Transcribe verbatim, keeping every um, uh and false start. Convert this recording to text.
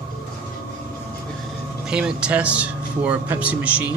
Payment test for Pepsi machine.